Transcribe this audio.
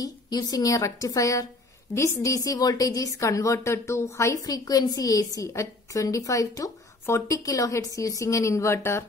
Using a rectifier. This DC voltage is converted to high frequency AC at 25 to 40 kHz using an inverter.